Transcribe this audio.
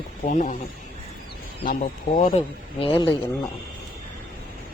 போனால் நம்ம போகிற வேலை என்ன?